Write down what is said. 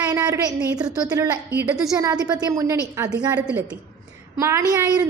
നായനാരുടെ നേതൃത്വത്തിലുള്ള ഇടതു ജനാധിപത്യ മുന്നണി അധികാരത്തിലെത്തി. മാണിയായിരുന്നു.